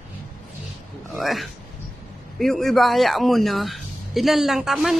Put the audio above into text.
Yung iba, hayaan mo na. Ilan lang, tama.